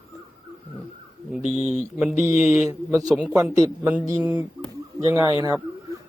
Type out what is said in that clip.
มันดี มันดี มันสมควรติด มันยิง ยังไงนะครับ